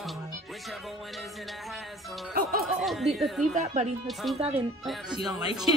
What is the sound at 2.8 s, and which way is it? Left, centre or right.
Speech, centre.